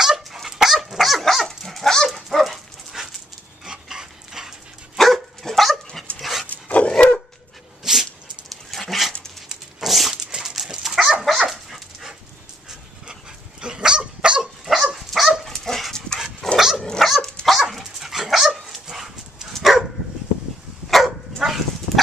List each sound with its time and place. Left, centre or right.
0.0 s dog: centre
4.9 s dog: centre
6.4 s dog: left
7.8 s dog: centre
14.6 s dog: centre
16.5 s dog: centre
20.9 s dog: centre